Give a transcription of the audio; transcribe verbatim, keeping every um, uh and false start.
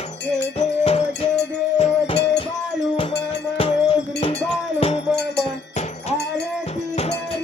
जय देव जय देव जय बाळू मामा, ओ श्री बाळू मामा, आरती.